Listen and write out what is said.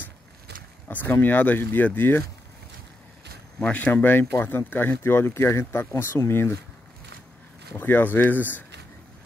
As caminhadas de dia a dia, mas também é importante que a gente olhe o que a gente está consumindo, porque às vezes